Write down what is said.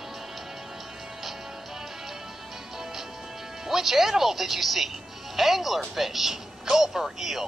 Which animal did you see? Anglerfish, gulper eel,